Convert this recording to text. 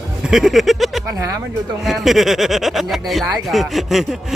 ปัญหามันอยู่ตรงนั้น อยากได้หลายก็